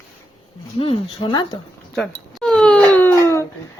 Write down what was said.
সোনা তো, চল।